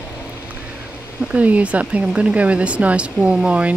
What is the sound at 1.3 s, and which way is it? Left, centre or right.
Speech, centre.